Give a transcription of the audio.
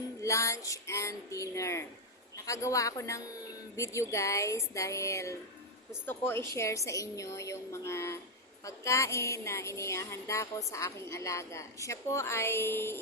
Lunch and dinner. Nakagawa ako ng video, guys, dahil gusto ko i-share sa inyo yung mga pagkain na inihahanda ko sa aking alaga. Siya po ay